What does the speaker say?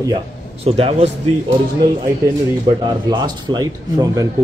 Yeah, so that was the original itinerary, but our last flight from Vancouver.